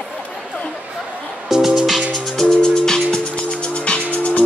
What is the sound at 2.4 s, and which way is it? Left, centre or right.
Music, centre.